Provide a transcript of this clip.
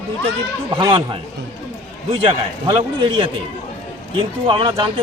দুইটা কিন্তু ভাঙন হয় দুই জায়গায় ধলাগুড়ি এরিয়াতে, কিন্তু আমরা জানতে